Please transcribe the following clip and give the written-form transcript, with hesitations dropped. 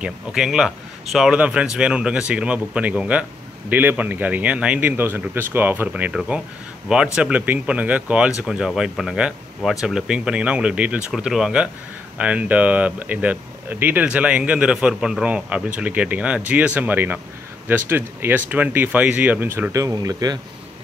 ஓகேங்களா? ஸோ அவ்வளோதான் ஃப்ரெண்ட்ஸ். வேணுன்றவங்க சீக்கிரமாக புக் பண்ணிக்கோங்க, டிலே பண்ணிக்காதீங்க. 19,000 ருபீஸ்க்கு ஆஃபர் பண்ணிகிட்ருக்கோம். வாட்ஸ்அப்பில் பிங் பண்ணுங்கள், கால்ஸ் கொஞ்சம் அவாய்ட் பண்ணுங்கள். வாட்ஸ்அப்பில் பிங் பண்ணிங்கன்னா உங்களுக்கு டீட்டெயில்ஸ் கொடுத்துருவாங்க. அண்ட் இந்த டீட்டெயில்ஸ் எல்லாம் எங்கேருந்து ரெஃபர் பண்ணுறோம் அப்படின்னு சொல்லி கேட்டிங்கன்னா, GSM Arena just S20 5G அப்படின்னு சொல்லிட்டு உங்களுக்கு.